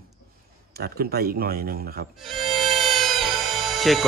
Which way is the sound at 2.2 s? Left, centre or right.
Centre.